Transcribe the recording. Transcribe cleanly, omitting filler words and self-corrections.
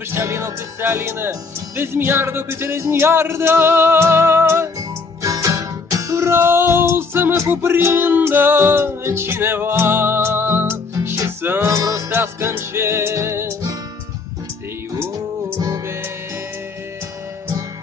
Se alină cât se alină, dezmiardă cât se dezmiardă. Vreau să mă cuprindă cineva și să-mi rostească încet: te iubesc.